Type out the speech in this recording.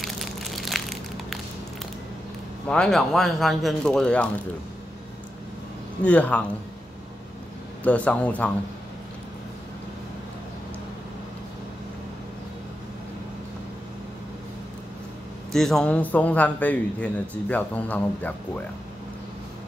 买23,000多的样子，日航的商务舱。其实从松山飞羽田的机票通常都比较贵啊。